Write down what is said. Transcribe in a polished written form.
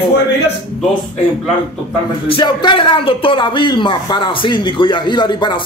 Fue, mira, dos ejemplares totalmente diferentes. Si a usted le dan, doctor, a Vilma para síndico y a Hillary para